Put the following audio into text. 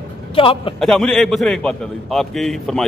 क्या? अच्छा, मुझे एक बस एक बात कर दी आपकी फरमाइश।